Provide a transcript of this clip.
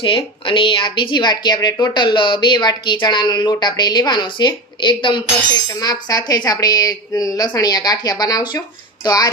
છે અને આ બીજી વાટકી, આપણે ટોટલ 2 વાટકી ચણાનો લોટ આપણે લેવાનો છે. એકદમ પરફેક્ટ માપ સાથે જ આપણે લસણિયા ગાંઠિયા બનાવશું. તો આ